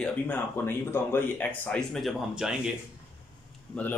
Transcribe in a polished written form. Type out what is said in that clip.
अभी मैं आपको नहीं बताऊंगा, ये एक्सरसाइज में जब हम जाएंगे, मतलब।